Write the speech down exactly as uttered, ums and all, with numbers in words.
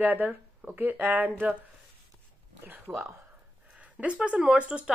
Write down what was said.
Together, okay? And uh, wow, this person wants to start.